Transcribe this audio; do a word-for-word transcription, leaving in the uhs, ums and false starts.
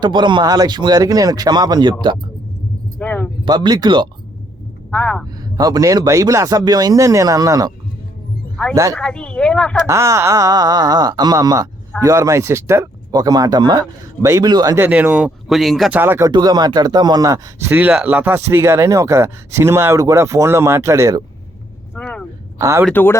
పురం మహాలక్ష్మి గారికి నేను క్షమాపణ చెప్తా ఉమ్. పబ్లిక్లో. ఆ. అప్పుడు నేను బైబిల్ అసభ్యమైందని నేను అన్నాను. అది దాని- అది ఏం అసలు? ఆ, ఆ, ఆ, ఆ, ఆ, అమ్మ అమ్మ, you are my sister. ఒక మాట అమ్మ, బైబిల్ అంటే నేను కొంచెం ఇంకా చాలా కట్టుగా మాట్లాడతా. మొన్న శ్రీ లతాశ్రీ గారని ఒక సినిమా ఆవిడ కూడా ఫోన్లో మాట్లాడారు. ఉమ్. ఆవిడతో కూడా.